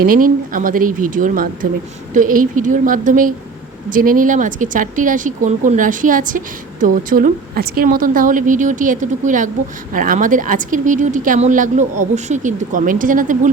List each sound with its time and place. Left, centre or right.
0.0 s speech: right